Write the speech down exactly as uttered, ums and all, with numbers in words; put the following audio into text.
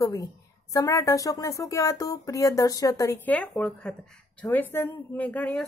કવિ. સમ્રાટ અશોકને શું કહેવાતું? પ્રિયદર્શ તરીકે ઓળખાતા. ઝવેરચંદ મેઘાણીએ.